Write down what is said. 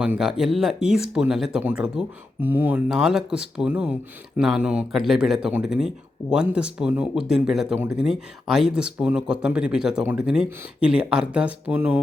ಲವಂಗ ಎಲ್ಲ ಈ ಸ್ಪೂನಲ್ಲೇ ತೊಗೊಂಡಿರೋದು. 4 ಸ್ಪೂನು ನಾನು ಕಡಲೆಬೇಳೆ ತೊಗೊಂಡಿದ್ದೀನಿ, 1 ಸ್ಪೂನು ಉದ್ದಿನಬೇಳೆ ತೊಗೊಂಡಿದ್ದೀನಿ, 5 ಸ್ಪೂನು ಕೊತ್ತಂಬರಿ ಬೀಜ ತೊಗೊಂಡಿದ್ದೀನಿ, ಇಲ್ಲಿ ಅರ್ಧ ಸ್ಪೂನು.